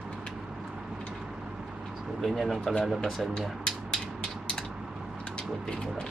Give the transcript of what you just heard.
So, ganyan ang kalalabasan niya. Puti mo lang.